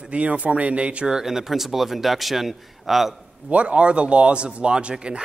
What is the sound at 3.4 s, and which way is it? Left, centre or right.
A man's voice, right.